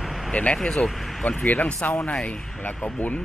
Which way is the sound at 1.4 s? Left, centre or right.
Left.